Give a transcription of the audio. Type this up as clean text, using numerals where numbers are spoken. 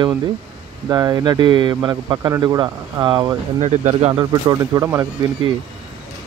ఉంది. ఎన్ఐటి మనకు పక్క నుండి కూడా ఎన్ఐటి దర్గా 100 ఫీట్ రోడ్ నుంచి కూడా మనకు దీనికి.